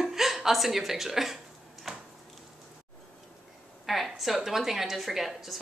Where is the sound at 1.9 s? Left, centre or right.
Centre.